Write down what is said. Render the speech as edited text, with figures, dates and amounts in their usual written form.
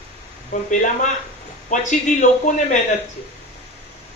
પણ પેલામાં પછીથી લોકોને મહેનત છે.